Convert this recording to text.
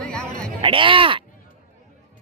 ಅಡೇ.